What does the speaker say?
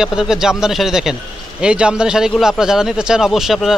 আপনাদেরকে জামদানি শাড়ি দেখেন, এই জামদানি শাড়িগুলো আপনারা যারা নিতে চান অবশ্যই আপনারা।